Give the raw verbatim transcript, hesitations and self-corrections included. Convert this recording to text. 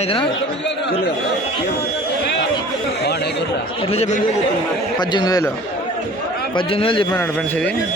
ఇదేనా? ఎట్లా చెప్పింది? పద్దెనిమిది వేలు. పద్దెనిమిది వేలు చెప్పినాడు ఫ్రెండ్స్ ఇది.